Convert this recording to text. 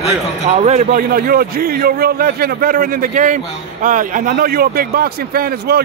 Already, bro. You know, you're a G, you're a real legend, a veteran in the game. And I know you're a big boxing fan as well.